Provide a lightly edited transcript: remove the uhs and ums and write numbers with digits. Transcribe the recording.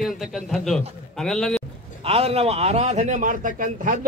ಅಂತಕ್ಕಂಥದ್ದು ನಾನೆಲ್ಲ. ಆದ್ರೆ ನಾವು ಆರಾಧನೆ ಮಾಡ್ತಕ್ಕಂಥದ್ದು.